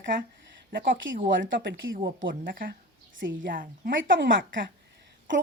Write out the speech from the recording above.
คะ แล้วก็ขี้วัวต้องเป็นขี้วัวป่นนะคะสี่อย่างไม่ต้องหมักค่ะ คลุก